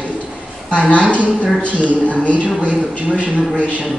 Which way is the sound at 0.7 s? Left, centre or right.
Left.